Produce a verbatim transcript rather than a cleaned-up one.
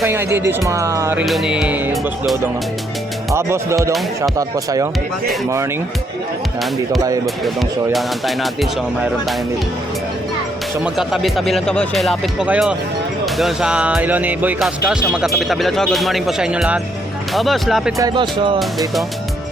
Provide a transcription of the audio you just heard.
Kayong idea dito sa mga relo ni Boss Dodong, no? Ah, Boss Dodong, shoutout po sa'yo. Good morning. Yan, dito kay Boss Dodong. So, yan, antayin natin. So, mayroon tayong dito. So, magkatabi-tabi lang to, boss. Eh, lapit po kayo. Doon sa ilo ni Boy Kaskas. So, magkatabi-tabi lang. So, good morning po sa inyo lahat. Oh, boss, lapit kayo, boss. So, dito.